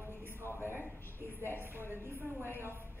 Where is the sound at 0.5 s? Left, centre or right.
Right.